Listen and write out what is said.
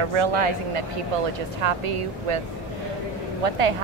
Realizing that people are just happy with what they